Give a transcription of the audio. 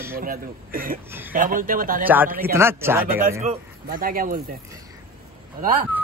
बोल रहा तू। क्या बोलते हैं बता दे, चाट कितना चाटेगा ये? बता क्या बोलते हैं बता।